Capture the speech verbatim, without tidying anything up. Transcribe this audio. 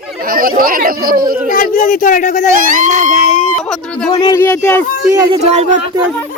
তারপরে তোর এটা কোথায়? হ্যালো গাইস, বোনের বিয়েতে এসেছি, এই যে জল ভরতে।